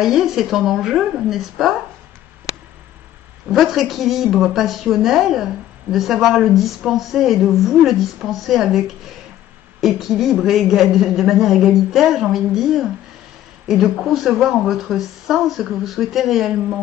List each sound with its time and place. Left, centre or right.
0.0 s a woman's voice: centre
3.4 s a woman's voice: centre